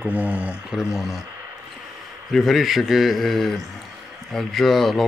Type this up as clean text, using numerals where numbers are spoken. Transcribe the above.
Giacomo Cremona. Riferisce che ha già.